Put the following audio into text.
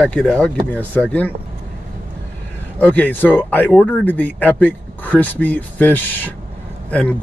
Check it out. Give me a second. Okay, so I ordered the Epic Crispy Fish and